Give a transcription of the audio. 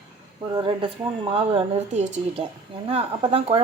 ஒரு 2 ஸ்பூன் மாவு நிறுத்தி வச்சுக்கிட்டேன். ஏன்னா அப்போ தான்.